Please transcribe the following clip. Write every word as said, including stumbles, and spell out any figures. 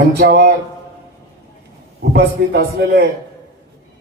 मंचावर उपस्थित असलेले.